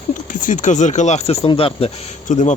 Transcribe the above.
Ну, тут підсвітка в зеркалах, це стандартне. Тут нема.